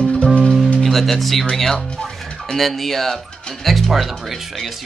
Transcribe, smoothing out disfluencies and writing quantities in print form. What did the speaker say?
You let that C ring out. And then the next part of the bridge, I guess you